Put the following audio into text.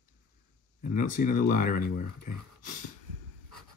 And I don't see another ladder anywhere. Okay.